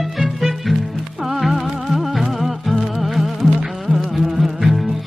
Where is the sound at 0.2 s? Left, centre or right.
Centre.